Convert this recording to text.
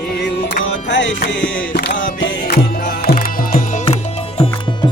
ঢেউ বোধহয় শেষ হবে না।